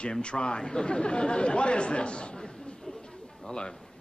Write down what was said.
Jim, try. What is this? Well, I